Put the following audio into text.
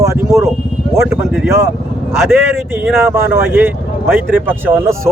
13 vote ಬಂದಿದೆಯೋ ಅದೇ ರೀತಿ ಹೀನಾಮಾನವಾಗಿ ಮೈತ್ರಿ ಪಕ್ಷವನ್ನು.